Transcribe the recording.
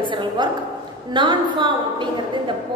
Work. நான் form அப்படிங்கிறது இந்த.